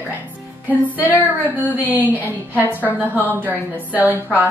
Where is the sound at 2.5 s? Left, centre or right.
Left.